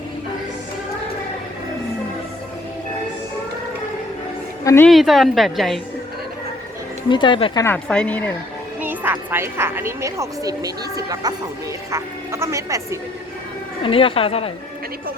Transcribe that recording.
อันนี้มีแต่อันแบบใหญ่ มีแต่แบบขนาดไซส์นี้เลยเหรอ มี3ไซส์ค่ะ อันนี้เมตร60เมตร20แล้วก็2เมตรค่ะ แล้วก็เมตร80 อันนี้ราคาเท่าไหร่ อันนี้โปร